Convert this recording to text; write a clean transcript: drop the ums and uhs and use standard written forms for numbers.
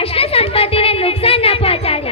રાષ્ટ્ર સંપત્તિને નુકસાન ન પહોંચાડે.